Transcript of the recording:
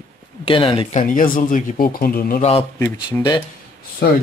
Genellikle hani yazıldığı gibi okunduğunu rahat bir biçimde.